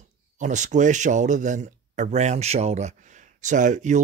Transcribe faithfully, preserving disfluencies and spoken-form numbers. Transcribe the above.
on a square shoulder than a round shoulder. So you'll